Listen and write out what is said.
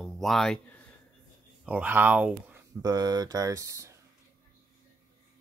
Why or how, but there's.